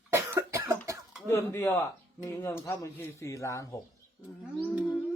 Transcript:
เดือนเดียวอ่ะ มีเงินเข้าบัญชี4.6 ล้าน